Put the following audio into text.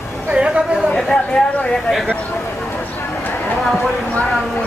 હેઠા.